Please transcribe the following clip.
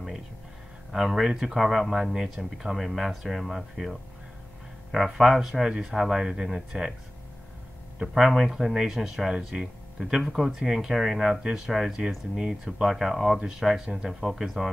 Major. I'm ready to carve out my niche and become a master in my field. There are 5 strategies highlighted in the text. The primal inclination strategy. The difficulty in carrying out this strategy is the need to block out all distractions and focus on